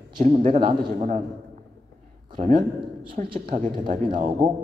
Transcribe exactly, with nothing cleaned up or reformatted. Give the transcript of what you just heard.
질문, 내가 나한테 질문하는 거예요. 그러면 솔직하게 대답이 나오고.